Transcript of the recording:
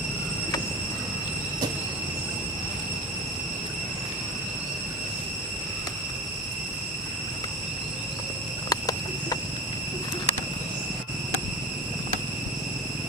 (no speech)